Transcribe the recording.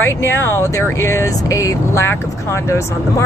Right now, there is a lack of condos on the market.